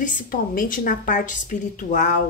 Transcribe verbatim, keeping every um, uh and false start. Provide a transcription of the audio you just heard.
Principalmente na parte espiritual.